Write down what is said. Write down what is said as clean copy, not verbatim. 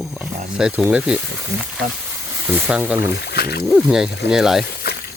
ใส่ถุงเลยพี่ ครับ ถึงฟังก่อนมันอู้ใหญ่ใหญ่หลาย